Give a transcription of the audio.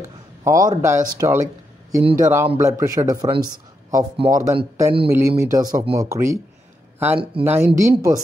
Or diastolic interarm blood pressure difference of more than 10 millimeters of mercury, and 19%